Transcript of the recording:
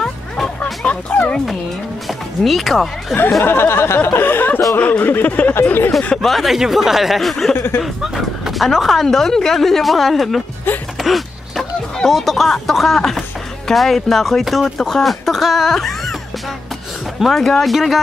What's your name? Nico. Sobrang weird. Bakit ayun yung pangalan? Ano, Candon? Candon yung pangalan, no? Tutuka, tuka. Kahit na ako'y tutuka, tuka. Marga, ginagawa.